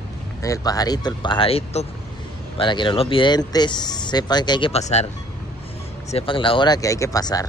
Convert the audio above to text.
El pajarito, el pajarito, para que los no videntes sepan que hay que pasar. Sepan la hora que hay que pasar.